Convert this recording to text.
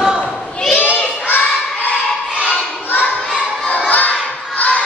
Peace on earth and goodwill.